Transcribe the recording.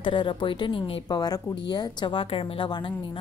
போயிட்டு நீங்கள் இப்போ வரக்கூடிய செவ்வாய்க்கிழமையில வணங்கினீங்கன்னா.